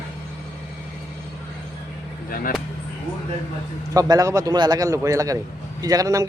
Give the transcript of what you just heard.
জানা। সব বেলাকোবা তোমার এলাকার লোক, ওই এলাকারই। কি জায়গাটার নাম?